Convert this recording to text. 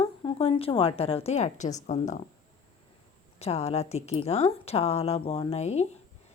ఇంకొంచెం వాటర్ అయితే యాడ్ చేసుకుందాం. చాలా తిక్కిగా చాలా బాగున్నాయి.